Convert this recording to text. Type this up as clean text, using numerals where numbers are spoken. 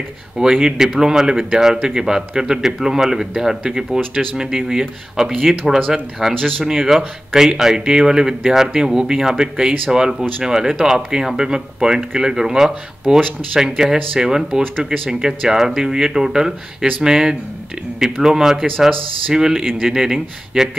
वही डिप्लोमा वाले विद्यार्थियों की बात करें तो डिप्लोमा वाले विद्यार्थियों की पोस्ट इसमें दी हुई है। अब ये थोड़ा सा ध्यान से सुनिएगा, कई आईटीआई वाले विद्यार्थी हैं वो भी यहाँ पे कई सवाल पूछने वाले हैं, तो आपके यहाँ पे मैं पॉइंट क्लियर करूंगा। पोस्ट संख्या है 7, पोस्टों की संख्या 4 दी हुई है टोटल। इसमें डिप्लोमा के साथ सिविल इंजीनियरिंग या